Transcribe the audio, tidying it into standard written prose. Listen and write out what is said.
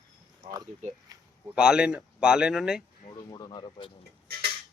ఆడుదుడ్డే. పాలు ఎన్ని ఉన్నాయి? 3, 3.5 పైన ఉన్నాయి.